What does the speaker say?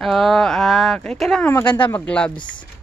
Oh, kailangan maganda mag-gloves.